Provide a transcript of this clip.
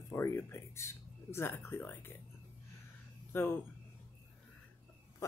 For You page. Exactly like it. So,